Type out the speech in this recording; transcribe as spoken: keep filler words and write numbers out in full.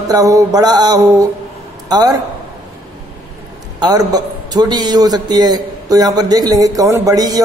मात्रा हो, बड़ा आ हो और और छोटी ई हो सकती है। तो यहाँ पर देख लेंगे कौन बड़ी ई।